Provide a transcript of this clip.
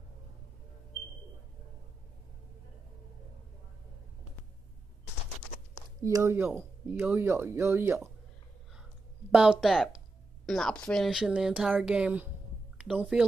Yo, yo, yo, yo, yo, yo. About that. Not finishing the entire game. Don't feel.